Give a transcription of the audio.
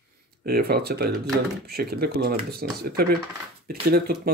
Falçatayla düzeltip bu şekilde kullanabilirsiniz. Tabi bitkileri tutma.